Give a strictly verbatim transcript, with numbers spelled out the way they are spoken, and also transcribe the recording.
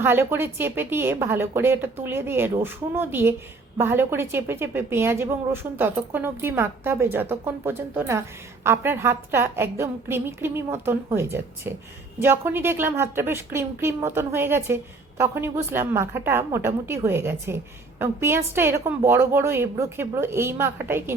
ভালো করে চেপে দিয়ে, ভালো করে এটা তুলে দিয়ে, রসুনও দিয়ে ভালো করে চেপে চেপে পেঁয়াজ এবং রসুন ততক্ষণ অবধি মাখতে হবে যতক্ষণ পর্যন্ত না আপনার হাতটা একদম ক্রিমি ক্রিমি মতন হয়ে যাচ্ছে। যখনই দেখলাম হাতটা বেশ ক্রিম ক্রিম মতন হয়ে গেছে, তখনই বুঝলাম মাখাটা মোটামুটি হয়ে গেছে। এবং পেঁয়াজটা এরকম বড় বড় এবড়ো খেবড়ো এই মাখাটাই।